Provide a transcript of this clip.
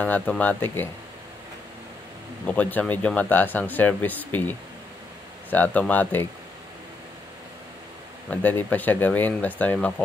Ng automatic eh. Bukod sa medyo mataas ang service fee sa automatic, madali pa siya gawin basta may makuha.